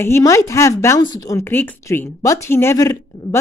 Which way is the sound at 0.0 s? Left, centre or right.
Centre.